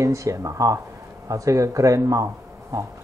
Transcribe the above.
癫痫嘛哈，啊，这个 Grand Mal 哦。